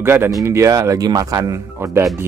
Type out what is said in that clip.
Dan ini dia lagi makan odading.